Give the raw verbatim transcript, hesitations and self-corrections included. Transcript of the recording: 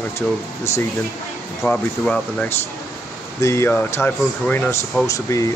Until this evening, probably throughout the next. The uh, Typhoon Carina is supposed to be.